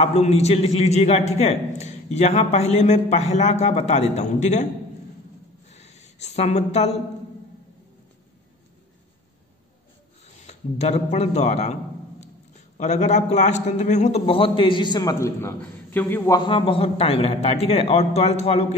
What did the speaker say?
आप लोग नीचे लिख लीजिएगा, ठीक है। यहाँ पहले मैं पहला का बता देता हूँ, ठीक है। समतल दर्पण द्वारा, और अगर आप क्लास 10th में हो तो बहुत तेजी से मत लिखना क्योंकि वहां बहुत टाइम रहता है, ठीक है। और 12th वालों के